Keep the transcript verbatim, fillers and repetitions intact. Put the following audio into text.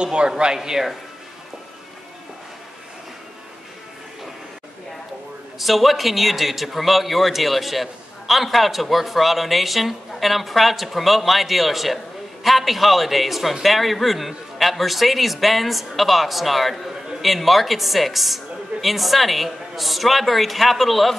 Billboard right here. So what can you do to promote your dealership? I'm proud to work for AutoNation, and I'm proud to promote my dealership. Happy holidays from Barry Rudin at Mercedes-Benz of Oxnard in Market six, in sunny strawberry capital of